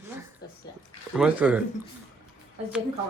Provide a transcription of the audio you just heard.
મસ્ત છે. મસ્ત છે. હજી ખાવ.